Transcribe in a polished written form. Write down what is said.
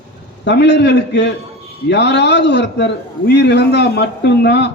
தமிழர்களுக்கு யாராவது ஒருத்தர் உயிர் இழந்தா மட்டும்தான்.